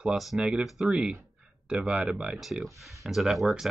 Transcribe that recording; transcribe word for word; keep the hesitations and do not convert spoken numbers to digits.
plus negative three divided by two. And so that works